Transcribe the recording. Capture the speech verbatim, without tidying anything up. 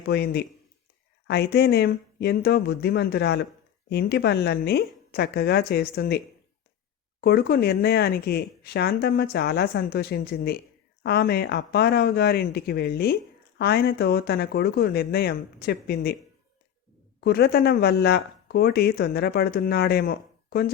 పోయింది. అయితేనేం, ఎంతో బుద్ధిమంతురాలు, ఇంటి పనులన్నీ చక్కగా చేస్తుంది. కొడుకు నిర్ణయానికి శాంతమ్మ చాలా సంతోషించింది. ఆమె అప్పారావు గారింటికి వెళ్ళి ఆయనతో తన కొడుకు నిర్ణయం చెప్పింది. కుర్రతనం వల్ల కోటి తొందరపడుతున్నాడేమో, కొంచెం.